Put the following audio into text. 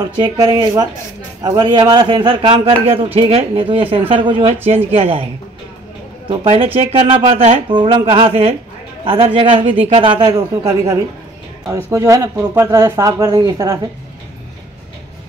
और चेक करेंगे एक बार, अगर ये हमारा सेंसर काम कर गया तो ठीक है, नहीं तो ये सेंसर को जो है चेंज किया जाएगा। तो पहले चेक करना पड़ता है प्रॉब्लम कहाँ से है, अदर जगह से भी दिक्कत आता है दोस्तों कभी कभी। और इसको जो है ना प्रॉपर तरह से साफ़ कर देंगे इस तरह से।